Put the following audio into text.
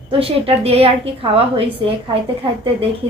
তো সেটা দিয়ে আর কি খাওয়া হয়েছে। খাইতে খাইতে দেখি।